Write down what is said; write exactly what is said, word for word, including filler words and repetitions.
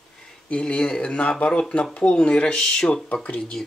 Или наоборот, на полный расчет по кредиту.